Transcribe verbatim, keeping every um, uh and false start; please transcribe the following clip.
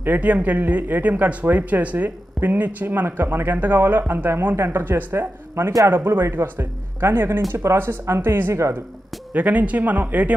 ఏటీఎంకి వెళ్ళి ATM card swipe చేసి pin ఇచ్చి మనకు మనకి ఎంత కావాలో అంత అమౌంట్ ఎంటర్ చేస్తే మనకి ఆ డబ్బులు బయటకు వస్తాయి. కానీ ఇక నుంచి ప్రాసెస్ అంత ఈజీ కాదు. ఇక నుంచి మనం ఏటీఎం.